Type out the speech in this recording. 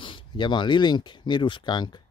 Ugye van Lilink, Miruskánk,